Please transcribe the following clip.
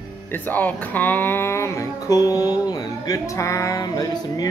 It's all calm and cool and good time, maybe some music.